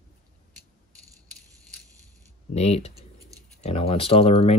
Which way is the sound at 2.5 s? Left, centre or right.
Centre.